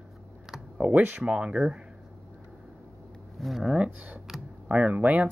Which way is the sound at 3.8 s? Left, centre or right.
Right.